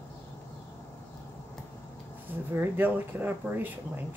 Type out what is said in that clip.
It's a very delicate operation, mind